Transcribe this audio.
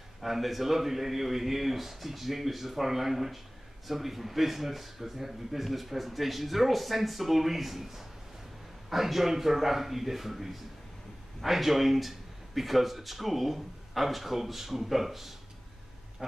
And there's a lovely lady over here who teaches English as a foreign language, somebody from business, because they have to do business presentations. They're all sensible reasons. I joined for a radically different reason. I joined because at school I was called the school dunce.